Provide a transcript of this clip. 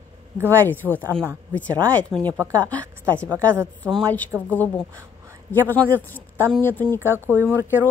Говорить, вот она вытирает мне пока, кстати, показывает этого мальчика в голубом. Я посмотрела, там нету никакой маркировки.